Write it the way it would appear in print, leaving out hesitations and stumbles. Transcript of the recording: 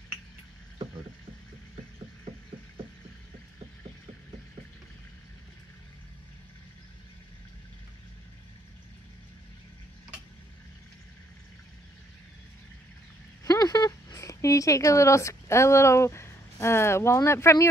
Did he take a little walnut from you?